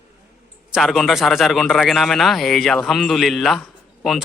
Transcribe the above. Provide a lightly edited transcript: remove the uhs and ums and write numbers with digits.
4 ঘন্টা 4.5 ঘন্টার আগে নামে না। এই যে আলহামদুলিল্লাহ।